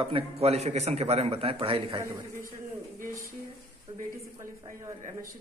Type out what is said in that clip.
अपने क्वालिफिकेशन के बारे में बताएं, पढ़ाई लिखाई के बारे में। क्वालिफिकेशन बीएससी है और बीटीसी क्वालिफाई और एमएससी।